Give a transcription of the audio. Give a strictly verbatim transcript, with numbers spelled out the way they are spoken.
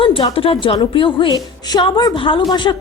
যতটা জনপ্রিয় হয়ে সবার ভালোবাসা।